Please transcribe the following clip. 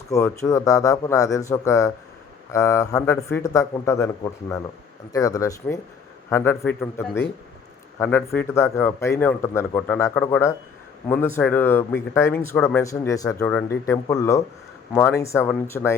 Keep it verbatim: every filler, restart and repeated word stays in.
చూసుకోవచ్చు. దాదాపు నాకు తెలిసి ఒక హండ్రెడ్ ఫీట్ దాకా ఉంటుంది అనుకుంటున్నాను. అంతే కదా లక్ష్మి? హండ్రెడ్ ఫీట్ ఉంటుంది. హండ్రెడ్ ఫీట్ దాకా పైనే ఉంటుంది అనుకుంటున్నాను. అక్కడ కూడా ముందు సైడ్ మీకు టైమింగ్స్ కూడా మెన్షన్ చేశారు చూడండి. టెంపుల్లో మార్నింగ్ సెవెన్ నుంచి నైన్.